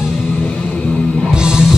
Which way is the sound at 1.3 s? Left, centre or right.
Centre.